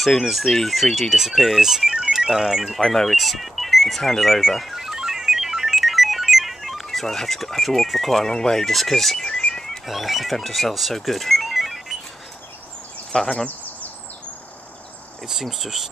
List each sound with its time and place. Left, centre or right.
0.0 s speech: centre
2.8 s speech: centre
9.8 s speech: centre
13.1 s speech: centre
15.4 s speech: centre